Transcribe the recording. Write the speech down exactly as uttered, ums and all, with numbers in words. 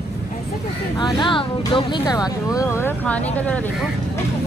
ऐसा कैसे? हाँ ना, वो लोग नहीं करवाते। वो वो खाने का जरा देखो।